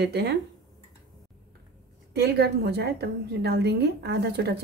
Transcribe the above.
लेते हैं। तेल गर्म हो जाए तब हम इसमें डाल देंगे आधा छोटा।